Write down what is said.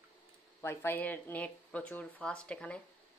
ওয়াইফাইয়ের net প্রচুর fast এখানে।